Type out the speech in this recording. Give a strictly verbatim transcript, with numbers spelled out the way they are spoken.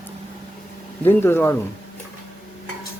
देईन तोच वाढून.